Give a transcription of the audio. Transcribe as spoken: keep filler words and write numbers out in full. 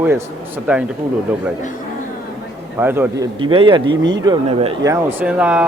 ရဲ့စတိုင်တစ်ခုလို့လုပ်လိုက်တာ။ဘာလဲဆိုတော့ဒီဒီဘက်ရဒီမီးအတွက်နဲ့ပဲအရန်ကိုစဉ်းစား။